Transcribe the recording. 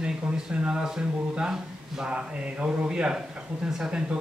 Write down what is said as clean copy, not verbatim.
Nahiko nizuena da zuen burutan, gaur o bihar joten zaten.